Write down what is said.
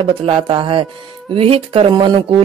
बतलाता है। विहित कर्म अनुकूल।